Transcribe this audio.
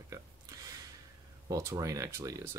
Like that. Well, terrain actually is.